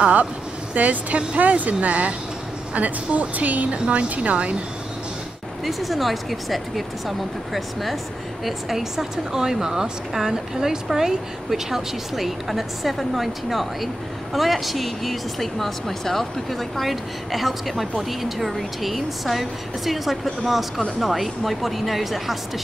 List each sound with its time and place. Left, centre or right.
0.7 s speech: right
3.7 s a woman's voice: right
4.1 s speech: right
5.7 s speech: centre